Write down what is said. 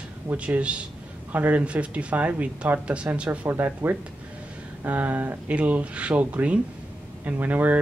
which is 155, we thought the sensor for that width, it'll show green, and whenever